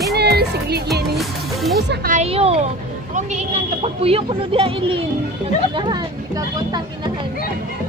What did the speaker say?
Ina si Lili ni chismosa kayo. Akong giingan kapag puyo kuno diha ilin. Ang inahan, kakontang inahan.